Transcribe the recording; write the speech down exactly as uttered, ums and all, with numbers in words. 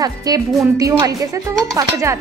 ढक के भूनती हूँ हल्के से तो वो पक जाता।